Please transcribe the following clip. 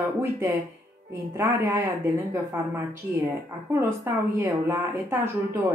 Uite, intrarea aia de lângă farmacie, acolo stau eu, la etajul 2.